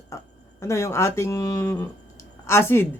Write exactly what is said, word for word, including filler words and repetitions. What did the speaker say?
Ano yung ating acid.